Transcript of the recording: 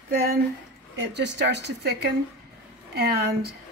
Then it just starts to thicken, and